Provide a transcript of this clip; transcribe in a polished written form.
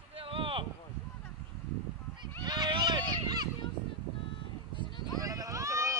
Vielä vaan! Ei ole!